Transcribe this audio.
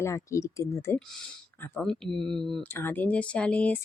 ആക്കിയിരിക്കുന്നത്. അപ്പം ആദ്യം വെച്ചാൽ.